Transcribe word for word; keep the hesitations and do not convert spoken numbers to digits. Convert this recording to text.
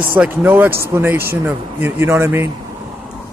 It's like no explanation of, you, you know what I mean?